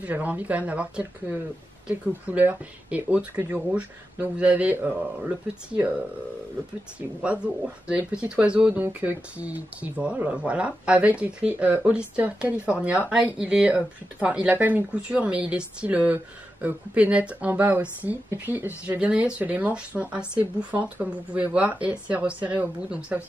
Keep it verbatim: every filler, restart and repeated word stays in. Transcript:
J'avais envie quand même d'avoir quelques, quelques couleurs et autres que du rouge. Donc vous avez euh, le petit, euh, le petit oiseau. Vous avez le petit oiseau donc euh, qui, qui vole, voilà, avec écrit euh, Hollister California. Pareil, il est euh, plutôt, enfin il a quand même une couture, mais il est style euh, euh, coupé net en bas aussi. Et puis j'ai bien aimé parce que les manches sont assez bouffantes comme vous pouvez voir et c'est resserré au bout, donc ça aussi.